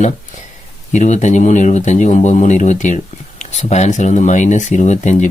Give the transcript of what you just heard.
25 3 75, 9 3 27. So இப்போ answer வந்து minus 25.